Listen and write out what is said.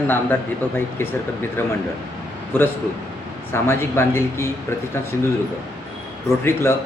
नामदार दीपकभाई केसरकर मित्रमंडळ पुरस्कृत सामाजिक बांधिलकी प्रतिष्ठान सिंधुदुर्ग, रोटरी क्लब.